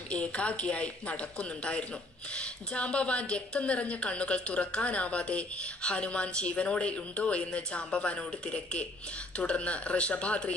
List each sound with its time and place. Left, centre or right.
0.1 s a woman's voice: left